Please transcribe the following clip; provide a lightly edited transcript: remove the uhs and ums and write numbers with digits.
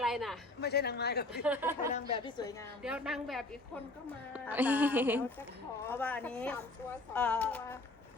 อะไรน่ะ ไม่ใช่นางไม้ครับพี่เป็นนางแบบที่สวยงาม เดี๋ยวนางแบบอีกคนก็มา เดี๋ยวจะขอ เพราะว่าอันนี้ สามตัวสองตัว